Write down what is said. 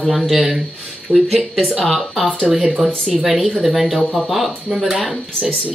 London. We picked this up after we had gone to see Rennie for the Rendell pop-up. Remember that? So sweet.